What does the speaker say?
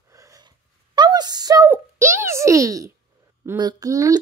That was so easy! Mickey.